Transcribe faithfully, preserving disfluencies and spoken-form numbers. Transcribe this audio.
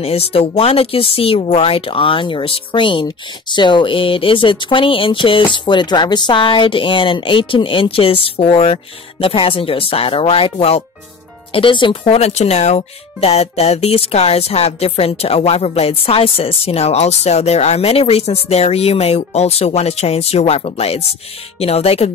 Is the one that you see right on your screen. So it is a twenty inches for the driver's side and an eighteen inches for the passenger side. All right. Well, it is important to know that uh, these cars have different uh, wiper blade sizes. You know, also there are many reasons there you may also want to change your wiper blades. You know, they could